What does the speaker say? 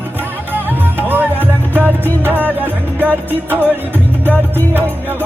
गोऱ्या रंगाची, न्याऱ्या रंगाची, चोळी भिंगाची.